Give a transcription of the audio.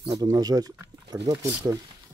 Надо нажать, тогда только.